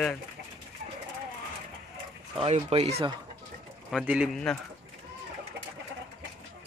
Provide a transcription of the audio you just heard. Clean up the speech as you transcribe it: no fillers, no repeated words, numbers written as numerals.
Yan. Saka yung pa isa. Madilim na.